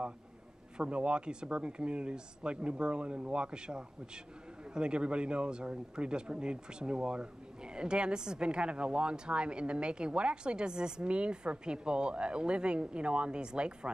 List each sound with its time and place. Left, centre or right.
0.7 s speech: right